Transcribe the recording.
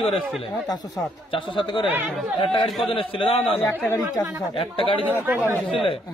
করে এসেছিলে? হ্যাঁ, 407। 407 করে। একটা গাড়ি কজন এসেছিলে? দাঁড়া দাঁড়া, একটা গাড়ি 407। একটা গাড়ি এসেছিলে।